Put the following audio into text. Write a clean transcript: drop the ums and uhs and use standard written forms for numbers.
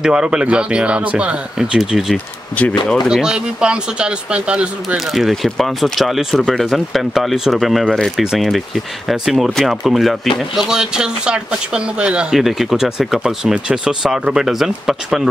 दीवारों पे लग जाती हैं आराम से। जी जी जी जी भैया। और देखिए ये भी 540-45 रुपए का। ये देखिए 540 रुपये डजन, 45 रुपये में वैरायटीज हैं। ये देखिए ऐसी मूर्तियां आपको मिल जाती हैं। देखो ये 660-55 रुपए का। ये देखिए कुछ ऐसे कपल्स में 660 रुपये डजन, 55।